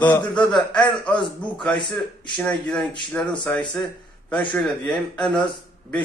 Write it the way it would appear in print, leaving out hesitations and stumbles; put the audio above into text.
Iğdır'da da en az bu kayısı işine giren kişilerin sayısı, ben şöyle diyeyim, en az